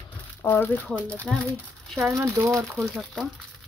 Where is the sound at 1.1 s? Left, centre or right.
Centre.